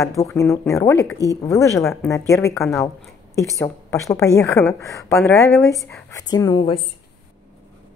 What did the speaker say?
Двухминутный ролик и выложила на Первый канал. И все, пошло-поехало. Понравилось, втянулась.